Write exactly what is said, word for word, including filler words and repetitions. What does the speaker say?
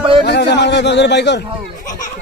মাথা মাথা ধরে বাই কর।